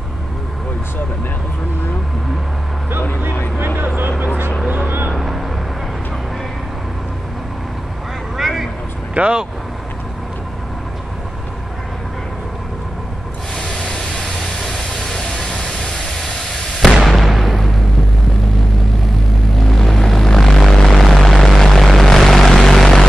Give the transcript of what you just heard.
Oh, you saw that gnat was running around? Mm-hmm. Don't leave the windows open, it's gonna blow up. All right, we ready? Go!